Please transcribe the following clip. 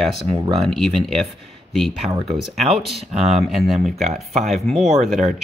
and will run even if the power goes out. And then we've got 5 more that are